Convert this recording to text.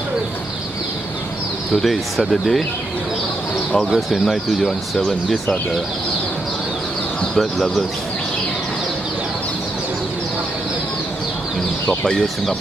Today is Saturday, August 29, 2017. These are the bird lovers in Toa Payoh, Singapore.